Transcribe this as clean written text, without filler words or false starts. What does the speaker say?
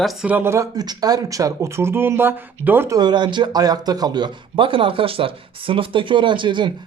Sıralara üçer üçer oturduğunda 4 öğrenci ayakta kalıyor. Bakın arkadaşlar, sınıftaki öğrencilerin